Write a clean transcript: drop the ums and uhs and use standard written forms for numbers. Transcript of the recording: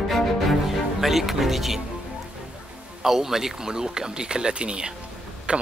ملك ميديجين أو ملك ملوك أمريكا اللاتينية. كما.